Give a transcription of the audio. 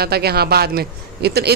था कि हाँ बाद में। इतना।